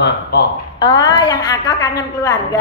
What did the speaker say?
Akoh. Oh, yang akoh kangen keluarga.